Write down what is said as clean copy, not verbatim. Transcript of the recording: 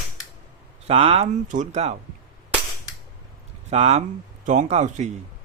309 3294